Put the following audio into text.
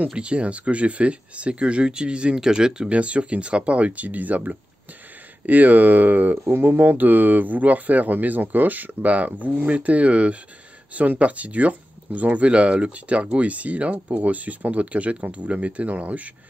Compliqué, hein. Ce que j'ai fait, c'est que j'ai utilisé une cagette, bien sûr qui ne sera pas réutilisable. Et au moment de vouloir faire mes encoches, bah, vous mettez sur une partie dure, vous enlevez le petit ergot ici, là, pour suspendre votre cagette quand vous la mettez dans la ruche.